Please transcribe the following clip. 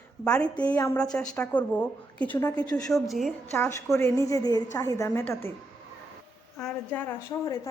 বাড়িতেই আমরা চেষ্টা করব কিছু না কিছু সবজি চাষ করে নিজেদের চাহিদা মেটাতে। আর যারা শহরে।